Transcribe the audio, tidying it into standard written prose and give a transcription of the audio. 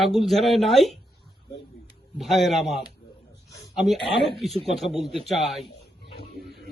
আগৈলঝাড়ায় নাই। ভাইয়ের আমার, আমি আরো কিছু কথা বলতে চাই।